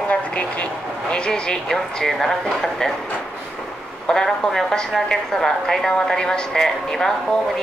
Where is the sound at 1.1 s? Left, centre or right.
Centre.